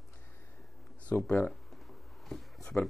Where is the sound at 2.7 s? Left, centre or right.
Left.